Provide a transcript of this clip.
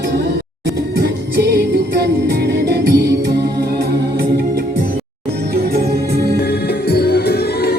ಹಚ್ಚೇವು ಕನ್ನಡದ ದೀಪ.